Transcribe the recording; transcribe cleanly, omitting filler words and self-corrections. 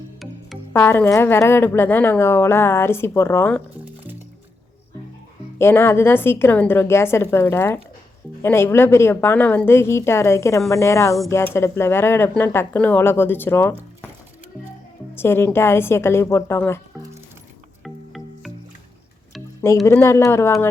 பாருங்கள், விறகு அடுப்பில் தான் நாங்கள் ஒலை அரிசி போடுறோம். ஏன்னா அதுதான் சீக்கிரம் வந்துடும் கேஸ் அடுப்பை விட. ஏன்னா இவ்வளோ பெரிய பானை வந்து ஹீட் ஆகிறதுக்கே ரொம்ப நேரம் ஆகும் கேஸ் அடுப்பில். விறகு அடுப்புனா டக்குன்னு ஒலை கொதிச்சிரும். சரின்ட்டு அரிசியை கழுவி போட்டோங்க. இன்றைக்கி விருந்தாளிலாம் வருவாங்க.